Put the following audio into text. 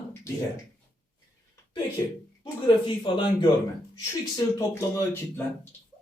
1'e. Peki bu grafiği falan görme. Şu ikisinin toplamı kitlen.